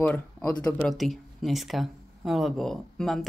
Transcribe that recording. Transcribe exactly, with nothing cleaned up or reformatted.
Od dobroty dneska, lebo mám